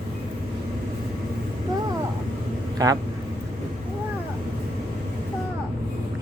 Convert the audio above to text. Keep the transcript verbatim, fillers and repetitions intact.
พ่อ ครับ พ่อ พ่อ